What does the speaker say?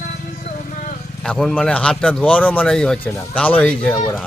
এখন মানে হাতটা ধোয়ারও মানে ই হচ্ছে না, কালো হয়ে যায় একবার হাত।